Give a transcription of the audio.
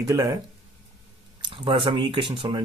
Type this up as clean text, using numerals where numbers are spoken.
இதில் for some equation சொன்னேன்.